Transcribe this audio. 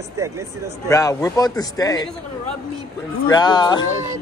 Stack. Let's see the stack. Bruh, whip out the stack. You niggas are gonna rob me. Bruh.